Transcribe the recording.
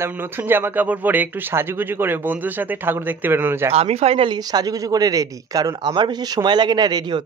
নতুন জামা কাপড় পরে একটু সাজুগুজু করে বন্ধুদের সাথে ঠাকুর দেখতে বেরোনো যায়। আমি ফাইনালি সাজুগুজু করে রেডি, কারণ আমার বেশি সময় লাগে না রেডি হতে।